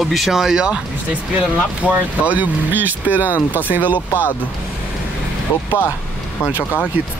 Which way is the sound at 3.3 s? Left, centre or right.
Left.